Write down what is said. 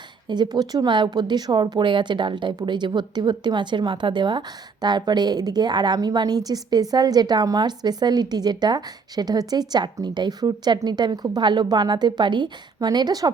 এই যে প্রচুর উপর দিয়ে সর পড়ে গেছে ডালটায় পুরো, এই যে ভর্তি ভর্তি মাছের মাথা দেওয়া। তারপরে এদিকে আর আমি বানিয়েছি স্পেশাল, যেটা আমার স্পেশালিটি যেটা, সেটা হচ্ছে এই চাটনিটা। এই ফ্রুট চাটনিটা আমি খুব ভালো বানাতে পারি, মানে এটা সব।